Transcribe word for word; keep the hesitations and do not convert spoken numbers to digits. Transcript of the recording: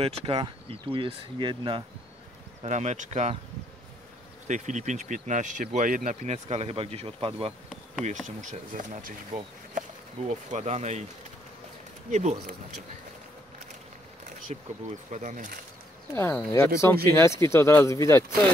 I tu jest jedna rameczka. W tej chwili pięć piętnaście. Była jedna pineska, ale chyba gdzieś odpadła. Tu jeszcze muszę zaznaczyć, bo było wkładane i nie było zaznaczone. Szybko były wkładane. Jak są później... pineski, to od razu widać, co